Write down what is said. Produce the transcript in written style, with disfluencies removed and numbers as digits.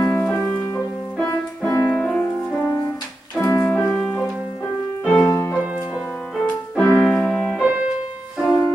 (no speech)